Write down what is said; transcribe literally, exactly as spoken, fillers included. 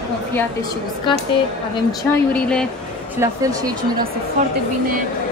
Confiate și uscate, avem ceaiurile și la fel și aici miroase foarte bine.